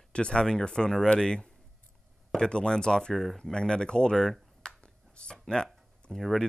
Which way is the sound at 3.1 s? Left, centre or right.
Centre.